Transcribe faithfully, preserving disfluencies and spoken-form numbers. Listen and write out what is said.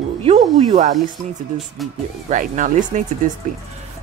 You who you are listening to this video right now, listening to this thing.